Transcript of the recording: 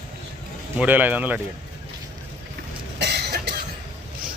3,500 అడిగాడు.